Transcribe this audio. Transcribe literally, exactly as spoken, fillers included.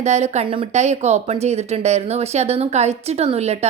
ഏതായാലും കണ്ണുമിഠായി ഒക്കെ ഓപ്പൺ ചെയ്തിട്ടുണ്ടായിരുന്നു. പക്ഷെ അതൊന്നും കഴിച്ചിട്ടൊന്നുമില്ല കേട്ടോ.